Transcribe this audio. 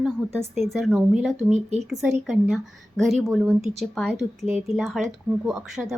होत असते. जर नवमीला तुम्ही एक जरी कन्या घरी बोलवून तिचे पाय धुतले, तिला हळद कुंकू अक्षदा.